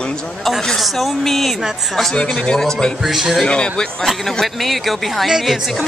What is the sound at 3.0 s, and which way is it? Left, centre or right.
Speech, centre.